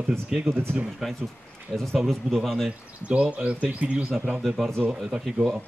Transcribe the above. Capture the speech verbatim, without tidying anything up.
Obywatelskiego, decyzją mieszkańców został rozbudowany do w tej chwili już naprawdę bardzo takiego.